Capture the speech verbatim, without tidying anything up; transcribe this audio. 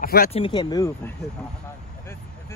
I forgot Timmy can't move.